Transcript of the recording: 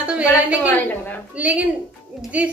तो मेरा, लेकिन जिस।